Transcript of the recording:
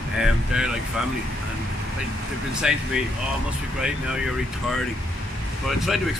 They're like family, and they've been saying to me, "Oh, it must be great now you're retiring." But I tried to